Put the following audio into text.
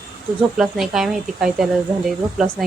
तो झोपलाच नाही, काय माहिती काय त्याला झाले, झोपलाच नाही.